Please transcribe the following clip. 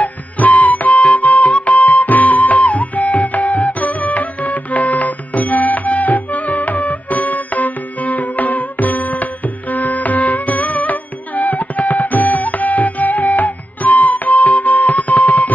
(no speech)